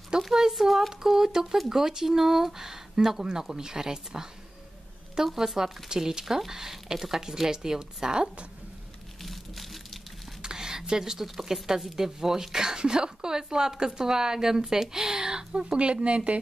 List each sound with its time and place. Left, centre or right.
0.1 s a woman's voice: right
0.5 s a woman's voice: centre
5.2 s a woman's voice: centre
9.2 s a sound: centre
10.4 s a sound: right
11.2 s a woman's voice: centre; by 15.8 s right
15.8 s speech: right